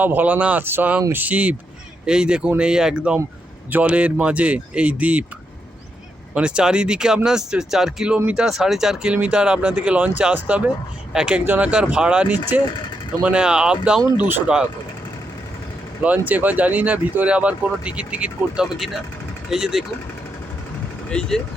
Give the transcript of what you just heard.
ভোলানাথ স্বয়ং শিব। এই দেখুন, এই একদম জলের মাঝে এই দ্বীপ, মানে চারিদিকে আপনার 4 কিলোমিটার, 4.5 কিলোমিটার আপনাদেরকে লঞ্চে আসতে হবে। এক একজনাকার ভাড়া নিচ্ছে মানে আপ ডাউন 200 টাকা করে লঞ্চে। এবার জানি না ভিতরে আবার কোনো টিকিট টিকিট করতে হবে কি না। এই যে দেখুন, এই যে।